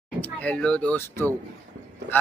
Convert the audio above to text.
Hello દોસ્તો.